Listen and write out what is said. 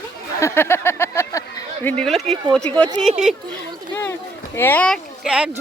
ভেন্ডিগুলো কি কচি কচি, এক এক।